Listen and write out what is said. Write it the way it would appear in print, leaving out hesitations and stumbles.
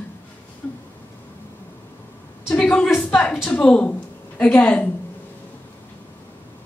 To become respectable again.